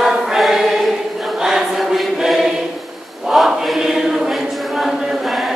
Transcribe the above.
Afraid, the plans that we made, walking in a winter wonderland.